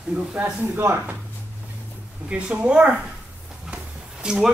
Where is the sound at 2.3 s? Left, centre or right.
Right.